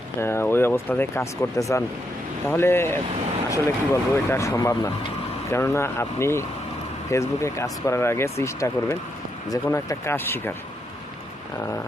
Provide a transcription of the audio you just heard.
ওই অবস্থাতে কাজ করতে চান, তাহলে আসলে কি বলবো, এটা সম্ভব না। কেননা আপনি ফেসবুকে কাজ করার আগে চেষ্টা করবেন যে কোনো একটা কাজ শেখার।